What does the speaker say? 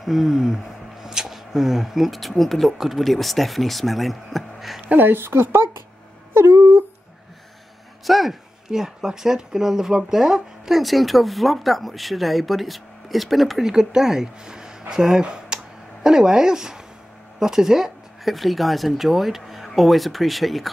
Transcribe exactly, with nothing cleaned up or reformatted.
Hmm. Mm, won't, won't be look good, would it, with Stephanie smelling? Hello, Scuffbag. Hello. So, yeah, like I said, gonna end the vlog there. Don't seem to have vlogged that much today, but it's it's been a pretty good day. So, anyways, that is it. Hopefully you guys enjoyed. Always appreciate your